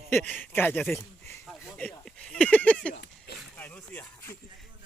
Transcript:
ค่ายเจ้าถิ่น ค่ายหัวเสือ.